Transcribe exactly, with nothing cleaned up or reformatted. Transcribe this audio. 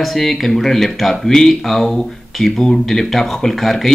کمپیوټر لپټاپ وي او کیبورډ د لپټاپ خپل کار کوي.